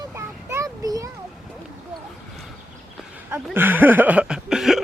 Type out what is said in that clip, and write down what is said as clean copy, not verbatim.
Adı ne?